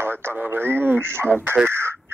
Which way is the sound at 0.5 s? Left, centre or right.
Right.